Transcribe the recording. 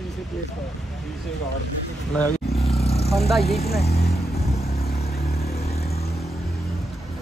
ठंडा ही इसमें।